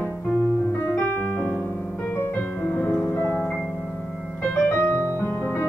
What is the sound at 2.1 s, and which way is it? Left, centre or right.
Music, left.